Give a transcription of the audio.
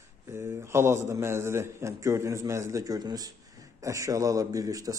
Hal-hazırda mənzili, yəni gördüyünüz mənzildə gördüyünüz əşyalarla birlikdə.